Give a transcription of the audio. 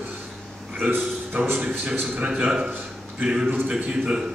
Того, что их всех сократят, переведут в какие-то.